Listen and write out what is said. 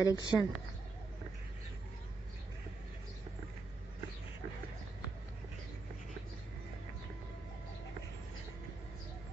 Direction.